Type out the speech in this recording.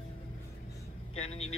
Kaya naniniwala.